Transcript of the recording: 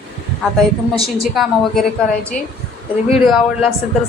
आता इथून मशीनची कामं वगैरे करायची. तरी व्हिडिओ आवडला असेल तर.